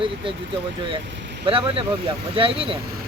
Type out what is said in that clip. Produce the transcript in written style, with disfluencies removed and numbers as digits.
રીતે જ ઉજવવો જોઈએ, બરાબર ને ભવ્યા? મજા આવી ને?